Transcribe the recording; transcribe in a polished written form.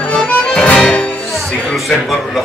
Si crucé por los